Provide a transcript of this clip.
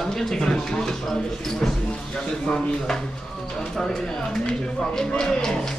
I'm gonna take my mom's. I'm probably gonna.